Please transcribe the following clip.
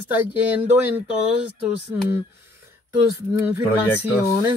Está yendo en todos tus filmaciones.